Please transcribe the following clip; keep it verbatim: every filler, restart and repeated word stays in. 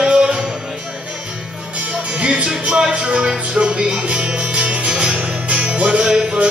You took my dreams from me when I